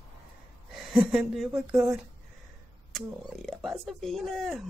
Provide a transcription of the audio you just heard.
Det var godt. Åh, I er bare så fine.